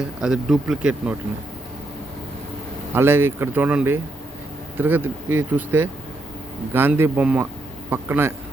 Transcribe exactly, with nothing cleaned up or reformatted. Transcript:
అది డూప్లికేట్ నోటుని. అలాగే ఇక్కడ చూడండి, తిరగ తిప్పి చూస్తే గాంధీ బొమ్మ పక్కనే.